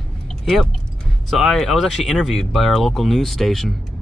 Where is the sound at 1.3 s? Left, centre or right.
Centre.